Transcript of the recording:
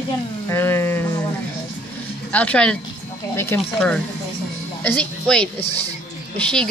I'll try to make him purr. Is he? Wait, is she?